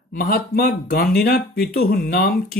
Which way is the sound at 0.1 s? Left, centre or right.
Left.